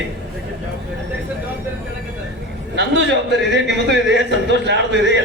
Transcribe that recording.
ನಂದು ಜವಾಬ್ದಾರಿ ಇದೆ, ನಿಮ್ಮದು ಇದೆ, ಸಂತೋಷ್ ಲಾಡ್ದು ಇದೆ.